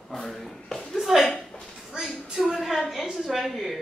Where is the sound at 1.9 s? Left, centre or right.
Centre.